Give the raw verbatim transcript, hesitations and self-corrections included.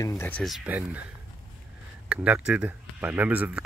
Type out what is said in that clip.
That has been conducted by members of the